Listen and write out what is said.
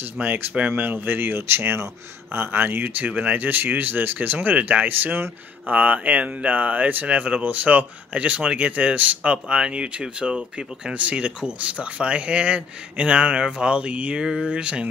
This is my experimental video channel on YouTube, and I just use this because I'm going to die soon, and it's inevitable. So I just want to get this up on YouTube so people can see the cool stuff I had in honor of all the years.